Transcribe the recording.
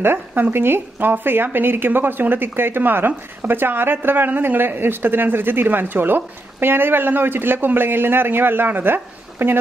നമുക്കിനി ഓഫ് ചെയ്യാം. പിന്നെ ഇരിക്കുമ്പോൾ കുറച്ചും കൂടെ തിക്കായിട്ട് മാറും. അപ്പോൾ ചാറ് എത്ര വേണമെന്ന് നിങ്ങൾ ഇഷ്ടത്തിനനുസരിച്ച് തീരുമാനിച്ചോളൂ. അപ്പോൾ ഞാനത് വെള്ളം ഒഴിച്ചിട്ടില്ല, കുമ്പളങ്ങയിൽ നിന്ന് ഇറങ്ങിയ വെള്ളമാണത്. അപ്പോൾ ഞാൻ